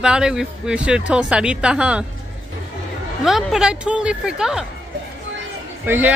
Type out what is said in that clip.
About it, we should have told Sarita, huh? No, but I totally forgot. We're here.